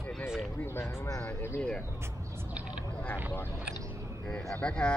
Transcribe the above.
แค่นี้เองวิ่งมาข้างหน้าเอมี่อ่ะ ผ่านบอล โอเคอ่ะแบ็คแฮ